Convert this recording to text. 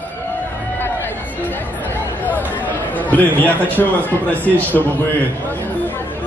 Блин, я хочу вас попросить, чтобы вы